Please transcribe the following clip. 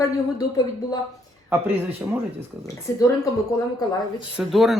Його доповідь була. А прізвище можете сказати? Сидоренко Микола Миколайович. Сидоренко.